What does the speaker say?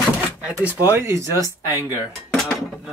At this point, it's just anger.